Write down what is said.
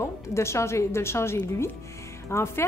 de le changer lui. En fait,